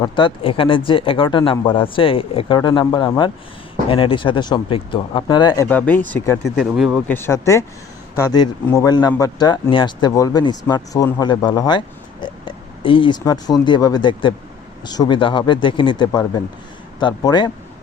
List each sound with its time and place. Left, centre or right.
0.0 s speech: left
6.6 s speech: centre
7.1 s speech: centre